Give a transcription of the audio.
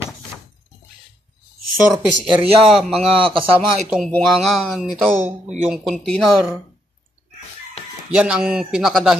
Surface area, mga kasama, itong bunganga nito, yung container. Yan ang pinakadahilan.